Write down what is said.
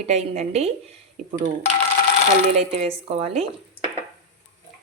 Heat అయిందండి. ఇప్పుడు పల్లీలు అయితే వేసుకోవాలి.